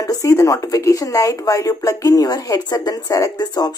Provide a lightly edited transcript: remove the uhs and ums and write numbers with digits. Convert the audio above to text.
To see the notification light while you plug in your headset, then select this option.